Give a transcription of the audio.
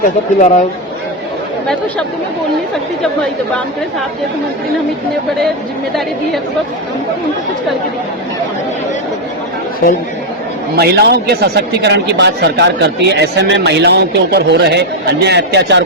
कैसा फील आ रहा है? मैं तो शब्द में बोल नहीं सकती। जब बावनकुले साहब जैसे मंत्री ने हमें इतने बड़े जिम्मेदारी दी है, तो बस हमको उनको कुछ करके दिखाना है। महिलाओं के सशक्तिकरण की बात सरकार करती है, ऐसे में महिलाओं के ऊपर हो रहे अन्याय अत्याचार।